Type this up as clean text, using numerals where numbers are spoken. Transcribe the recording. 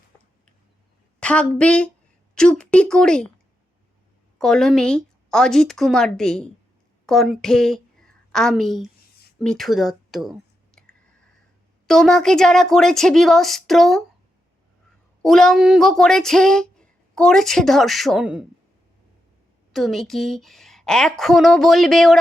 থাকবে চুপটি করে? কলমে অজিত কুমার দে, কণ্ঠে আমি মিঠু দত্ত। তোমাকে যারা করেছে বিবস্ত্র, উলঙ্গ করেছে, করেছে ধর্ষণ, তুমি কি এখনো বলবে ওরা?